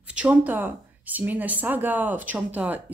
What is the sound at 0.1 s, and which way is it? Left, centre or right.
Speech, right.